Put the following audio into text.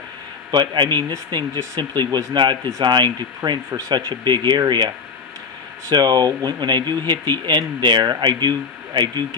But I mean, this thing just simply was not designed to print for such a big area. So when I do hit the end there, I do